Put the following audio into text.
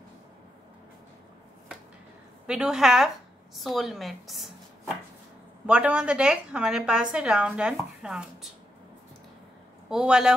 We do have soulmates. Bottom of the deck हमारे पास है round and round. वो वाला।